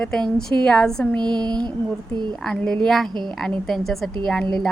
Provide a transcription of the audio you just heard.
त्यांची आज मी मूर्ती आणलेली आहे आणि त्यांच्यासाठी आणलेला.